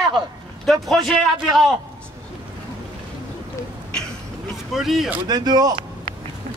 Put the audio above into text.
De projets aberrants. Nous spolie. Dehors.